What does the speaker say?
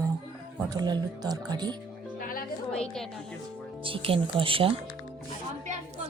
পটল আলুর তরকারি, চিকেন কষা।